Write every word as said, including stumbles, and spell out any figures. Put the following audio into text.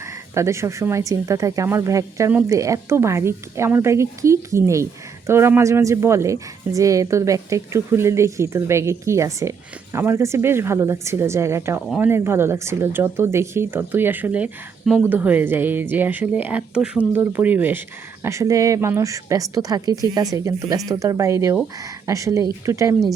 তাদের সবসময় চিন্তা থাকে আমার ব্যাগটার মধ্যে এত ভারী, আমার ব্যাগে কি কি নেই। তো ওরা মাঝে মাঝে বলে যে তোর ব্যাগটা একটু খুলে দেখি, তোর ব্যাগে কি আছে। আমার কাছে বেশ ভালো লাগছিল জায়গাটা, অনেক ভালো লাগছিল। যত দেখি ততই আসলে মুগ্ধ হয়ে যায় যে আসলে এত সুন্দর পরিবেশ। আসলে মানুষ ব্যস্ত থাকে ঠিক আছে, কিন্তু ব্যস্ততার বাইরেও আসলে একটু টাইম।